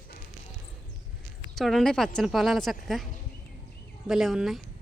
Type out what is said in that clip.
చూడండి పచ్చని పొలాలు చక్కగా భలే ఉన్నాయి.